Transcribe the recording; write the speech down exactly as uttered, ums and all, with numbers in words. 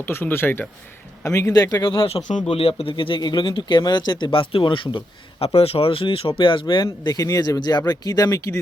কত সুন্দর শাড়িটা। আমি কিন্তু একটা কথা সবসময় বলি আপনাদেরকে যে এগুলো কিন্তু ক্যামেরা চাইতে বাস্তবে অনেক সুন্দর। আপনারা সরাসরি শপে আসবেন, দেখে নিয়ে যাবেন যে আপনারা কী দামে কী।